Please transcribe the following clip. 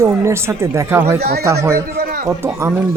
অন্যের সাথে দেখা হয়, কথা হয়, কত আনন্দ।